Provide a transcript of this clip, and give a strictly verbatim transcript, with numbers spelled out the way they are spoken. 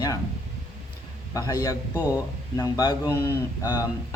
Pahayag po ng bagong um,